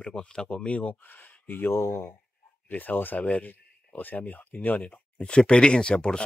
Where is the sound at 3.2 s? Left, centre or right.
Left.